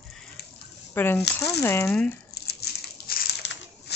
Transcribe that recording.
But until then,